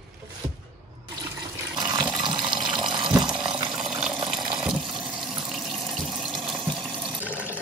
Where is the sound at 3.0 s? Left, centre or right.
Centre.